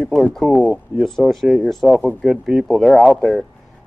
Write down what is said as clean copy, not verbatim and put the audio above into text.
People are cool. You associate yourself with good people. They're out there.